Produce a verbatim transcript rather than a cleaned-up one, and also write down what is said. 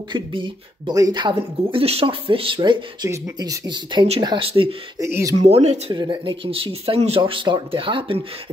Could be Blade having to go to the surface, right? So his, his, his attention has to, he's monitoring it and he can see things are starting to happen.